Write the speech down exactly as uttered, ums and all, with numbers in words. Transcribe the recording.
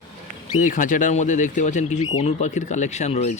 তো এই খাঁচাটার মধ্যে দেখতে পাচ্ছেন কিছু কনুর পাখির কালেকশান রয়েছে।